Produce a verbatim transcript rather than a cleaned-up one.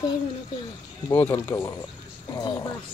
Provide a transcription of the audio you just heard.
बहुत हल्का हुआ। हाँ।